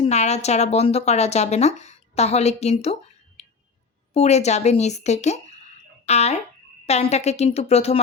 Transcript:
নাড়াচাড়া বন্ধ করা যাবে না, তাহলে কিন্তু পুড়ে যাবে নিচ থেকে। আর প্যানটাকে কিন্তু প্রথম